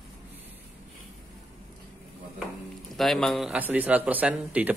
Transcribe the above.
Kita emang asli 100% di depan.